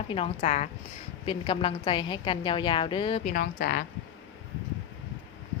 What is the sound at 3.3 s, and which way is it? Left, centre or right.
Speech, left.